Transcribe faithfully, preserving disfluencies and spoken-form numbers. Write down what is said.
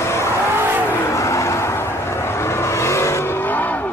(no speech)